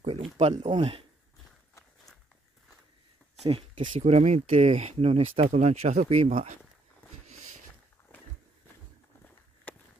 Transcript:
Quello è un pallone. Sì, che sicuramente non è stato lanciato qui, ma.